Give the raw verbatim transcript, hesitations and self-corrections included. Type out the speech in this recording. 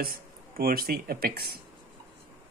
Towards the apex.